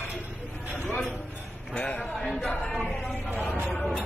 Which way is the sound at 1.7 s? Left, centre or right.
Left.